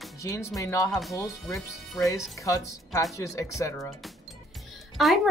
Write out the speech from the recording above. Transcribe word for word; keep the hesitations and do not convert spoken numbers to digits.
Jeans may not have holes, rips, frays, cuts, patches, et cetera. I'm